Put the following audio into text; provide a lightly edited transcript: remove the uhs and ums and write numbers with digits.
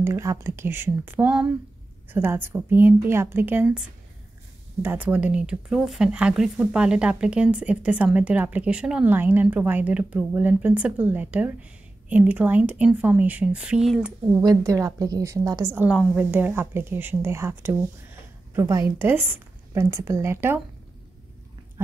Their application form. So that's for PNP applicants. That's what they need to prove. And AgriFood pilot applicants, if they submit their application online and provide their approval and principal letter in the client information field with their application, that is along with their application, they have to provide this principal letter.